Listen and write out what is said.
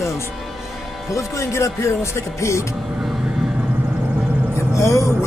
Goes. So let's go ahead and get up here and let's take a peek. And oh,